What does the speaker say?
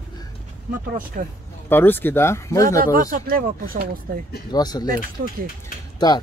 Матрошка. По-русски, да? Можно по-русски? Да, 20 лева, пожалуйста. 20 лев. 5 штуки. Так.